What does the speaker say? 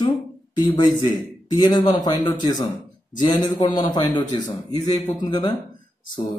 T by J. T అనేది మనం find out చేసాం, జే అనేది కూడా మనం ఫైండ్ అవుట్ చేసాం, ఈజీ అయిపోతుంది కదా. సో.